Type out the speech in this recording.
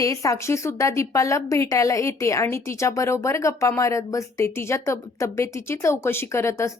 साक्षी सुद्धा दीपाला भेटायला येते आणि तिच्याबरोबर गप्पा मारत बसते, तिच्या तब्येतीची चौकशी करत असते.